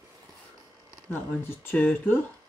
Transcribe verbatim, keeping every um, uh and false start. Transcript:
That one's a turtle.